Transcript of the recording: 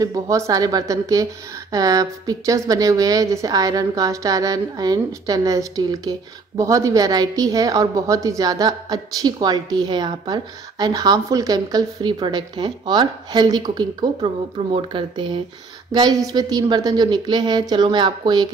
बहुत सारे बर्तन के पिक्चर्स बने हुए हैं, जैसे iron, cast iron and stainless steel के। बहुत ही वैरायटी है और बहुत ही ज़्यादा अच्छी क्वालिटी है यहाँ पर and harmful chemical free product हैं और हेल्दी कुकिंग को प्रमोट करते हैं। गाइस, इसमें 3 बर्तन जो निकले हैं, चलो मैं आपको एक